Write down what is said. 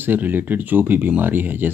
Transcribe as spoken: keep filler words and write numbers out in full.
से रिलेटेड जो भी बीमारी है, जैसे।